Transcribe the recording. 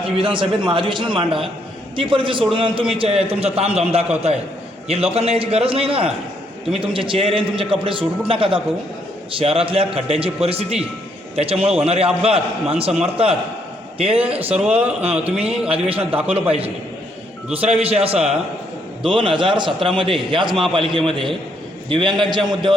ती विधानसभेत महाधिवेशनात मांडा. ती परिस्थिती सोडून आणि तुम्ही तुमचा तामझाम दाखवताय, हे लोकांना याची गरज नाही ना. तुम्ही तुमचे चेहरे आणि तुमचे कपडे सूटबूट नका दाखवू. शहरातल्या खड्ड्यांची परिस्थिती, त्याच्यामुळे होणारे अपघात, माणसं मरतात, ते सर्व तुम्ही अधिवेशनात दाखवलं पाहिजे. दुसरा विषय असा, 2017मध्ये ह्याच महापालिकेमध्ये दिव्यांगांच्या मुद्द्यावर.